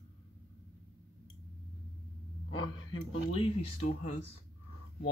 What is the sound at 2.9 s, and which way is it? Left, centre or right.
Speech, centre.